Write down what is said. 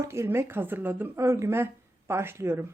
İlmek hazırladım. Örgüme başlıyorum.